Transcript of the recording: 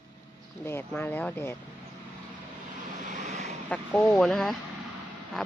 แดดมาแล้วแดด ตะโก้นะคะ